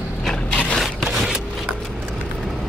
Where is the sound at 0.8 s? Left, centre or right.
Centre.